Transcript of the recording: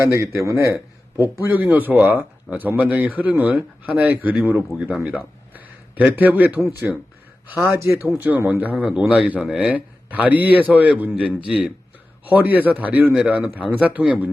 되기 때문에 복부적인 요소와 전반적인 흐름을 하나의 그림으로 보기도 합니다. 대퇴부의 통증, 하지의 통증을 먼저 항상 논하기 전에 다리에서의 문제인지 허리에서 다리로 내려가는 방사통의 문제.